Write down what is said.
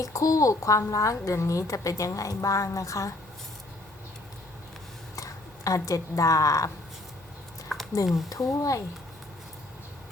คู่ความรักเดือนนี้จะเป็นยังไงบ้างนะคะ เจ็ดดาบ หนึ่งถ้วย